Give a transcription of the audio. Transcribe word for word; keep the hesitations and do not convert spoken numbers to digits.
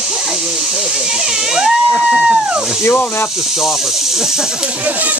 You won't have to stop her.